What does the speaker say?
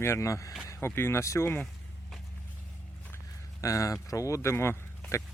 Примерно о 6:30 проводимо.